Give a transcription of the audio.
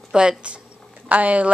But I